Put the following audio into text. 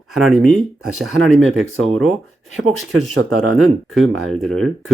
하나님이 다시 하나님의 백성으로 회복시켜 주셨다라는 그 말들을, 그